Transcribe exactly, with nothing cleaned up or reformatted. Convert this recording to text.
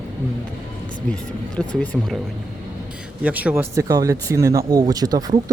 вісім, тридцять вісім гривень. Якщо вас цікавлять ціни на овочі та фрукти,